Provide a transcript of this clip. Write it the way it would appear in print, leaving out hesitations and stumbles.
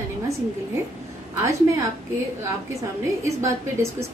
अनिमा single है। आज मैं आपके सामने इस बात पे डिस्कस।